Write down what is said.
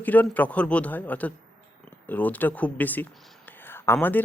কিরণ প্রখর বোধ হয়, অর্থাৎ রোদটা খুব বেশি। আমাদের।